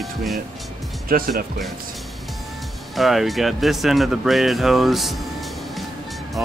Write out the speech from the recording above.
Between it, just enough clearance. All right, we got this end of the braided hose.